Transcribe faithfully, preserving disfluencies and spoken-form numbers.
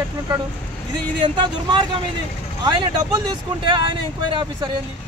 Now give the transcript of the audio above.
ఎట్లుంటాడు? ఇది ఇది ఎంత దుర్మార్గం ఇది. ఆయన డబ్బులు తీసుకుంటే ఆయన ఎంక్వైరీ ఆఫీసర్ ఏంది?